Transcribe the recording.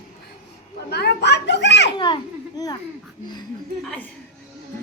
પણ મારો પગ દુખે. ના.